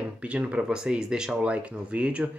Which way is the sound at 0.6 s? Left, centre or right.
Centre.